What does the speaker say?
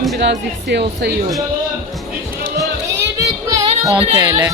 Biraz yüksek olsa iyi olur. 10 TL.